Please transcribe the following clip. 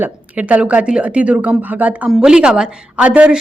खेड तालुक्यातील अतिदुर्गम भागात आंबोली गावात आदर्श.